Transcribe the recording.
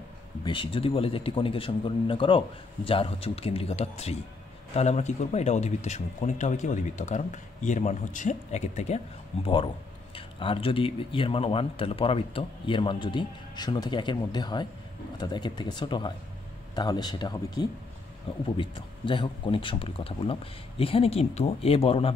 বেশি। যদি বলে যে একটি কণিকের সমীকরণ নির্ণয় করো যার হচ্ছে উৎকেন্দ্রিকতা 3, তাহলে আমরা কি করবো? এটা অধিবৃত্তের সমীকরণ, কণিকটা হবে কি অধিবৃত্ত, কারণ ইয়ের মান হচ্ছে 1-এর থেকে বড়। আর যদি ইয়ের মান 1 তাহলে পরাবৃত্ত, ইয়ের মান যদি 0 থেকে 1-এর মধ্যে হয়, অর্থাৎ 1-এর থেকে ছোট হয়, তাহলে সেটা হবে কি উপবৃত্ত। যাই হোক, কণিক সম্পর্কে কথা বললাম। এখানে কিন্তু এ বড় না।